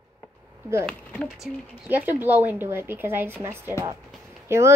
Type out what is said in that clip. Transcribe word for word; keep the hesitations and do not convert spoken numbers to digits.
Good. You have to blow into it because I just messed it up. Here we